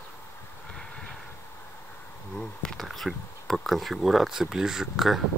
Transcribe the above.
Ну, так, суть по конфигурации ближе к